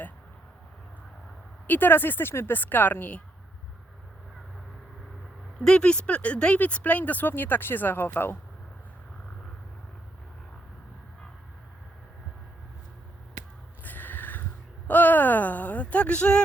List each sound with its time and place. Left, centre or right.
1.6 s speech: left
5.5 s speech: centre; by 8.4 s left
13.8 s a sound: left
14.8 s speech: left